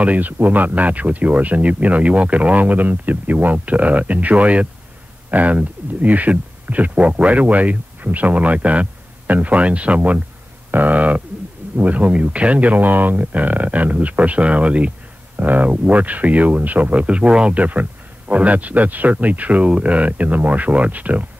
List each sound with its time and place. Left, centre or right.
0.0 s speech: right